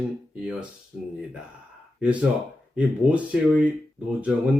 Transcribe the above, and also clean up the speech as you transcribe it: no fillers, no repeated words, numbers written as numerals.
신이었습니다. 그래서 이 모세의 노정은